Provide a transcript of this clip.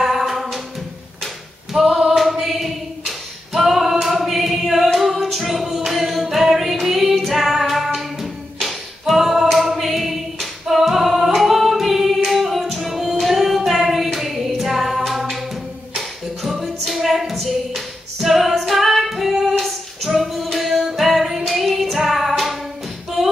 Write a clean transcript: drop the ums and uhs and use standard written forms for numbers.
Poor me, oh, trouble will bury me down. Poor me, oh, trouble will bury me down. The cupboards are empty, so's my purse, trouble will bury me down.